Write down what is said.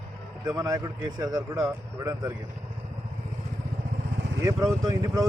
ఉద్యమ నాయకుడు కేసీఆర్ గారు కూడా ఇవ్వడం జరిగింది. ఏ ప్రభుత్వం ఇన్ని ప్రభుత్వం.